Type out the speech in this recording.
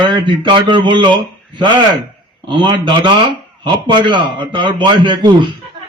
চিৎকার করে বলল, স্যার আমার দাদা হাফ পাগলা আর তার বয়স 21।